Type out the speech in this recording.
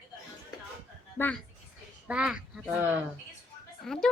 Ba. Ba. Ah. Aduh.